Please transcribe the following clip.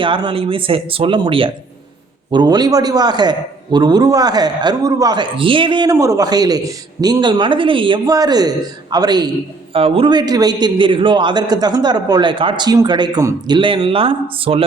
யாருனாலையுமே சொல்ல முடியாது. ஒரு ஒளி வடிவாக, ஒரு உருவாக, அருவுருவாக, ஏதேனும் ஒரு வகையிலே நீங்கள் மனதிலே எவ்வாறு அவரை உருவேற்றி வைத்திருந்தீர்களோ அதற்கு தகுந்தாற் போல காட்சியும் கிடைக்கும். இல்லைன்னெல்லாம் சொல்ல.